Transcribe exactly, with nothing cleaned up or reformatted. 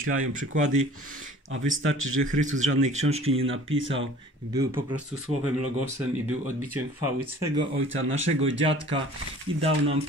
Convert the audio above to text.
Przykłady, a wystarczy, że Chrystus żadnej książki nie napisał, był po prostu słowem, logosem i był odbiciem chwały swego Ojca, naszego dziadka, i dał nam.